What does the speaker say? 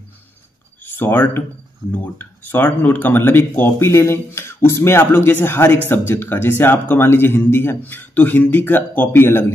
Short note. Short note का मतलब एक कॉपी ले लें, उसमें आप लोग जैसे हर एक सब्जेक्ट का, जैसे आपका मान लीजिए हिंदी है तो हिंदी का कॉपी अलग।